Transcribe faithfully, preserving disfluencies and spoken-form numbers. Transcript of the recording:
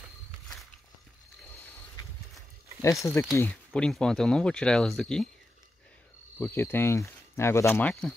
Essas daqui, por enquanto, eu não vou tirar elas daqui, porque tem água da máquina.